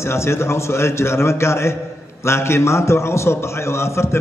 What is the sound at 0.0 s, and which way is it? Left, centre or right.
A man's voice, left.